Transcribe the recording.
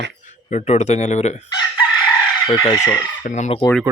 ഇട്ട് കൊടുത്തു കഴിഞ്ഞാൽ ഇവർ പോയി കഴിച്ചോളും. പിന്നെ നമ്മൾ കോഴിക്കോട്.